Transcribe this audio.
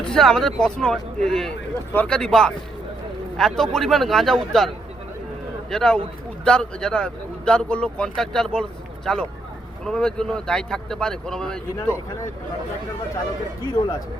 Sir, আমাদের প্রশ্ন, সরকারি বাস এত পরিমাণ গাঁজা উদ্ধার, যেটা উদ্ধার করলো কন্ট্রাক্টর বল চালক, কোনোভাবে কোনো দায়ী থাকতে পারে, কোনোভাবে যুক্ত? এখানে কন্ট্রাক্টর বা চালকের কি রোল আছে?